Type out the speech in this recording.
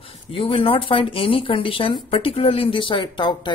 You will not find any condition, particularly in this type